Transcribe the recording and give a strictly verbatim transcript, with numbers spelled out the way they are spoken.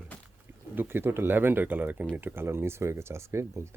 দুঃখিত, এটা lavender colour, একটা minute colour miss হয়ে গেছে আজকে বলতে।